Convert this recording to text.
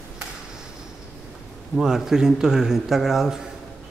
Vamos a dar 360 grados.